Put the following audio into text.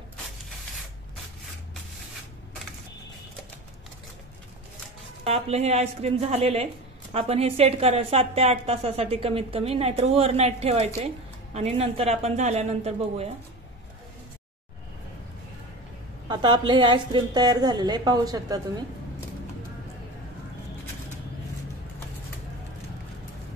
आपलं हे आईस्क्रीम झालेलं आहे. आपण हे सेट करा 7 ते 8 तासासाठी कमीत कमी, नाहीतर ओव्हरनाईट ठेवायचे आणि नंतर आपण झाल्यानंतर बघूया. आता आपलं हे आईस्क्रीम तयार झालेलं आहे, पाहू शकता तुम्ही.